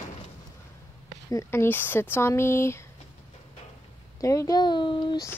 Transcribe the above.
And he sits on me. There he goes.